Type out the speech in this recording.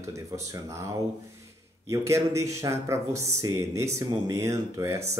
Devocional. E eu quero deixar para você, nesse momento, essa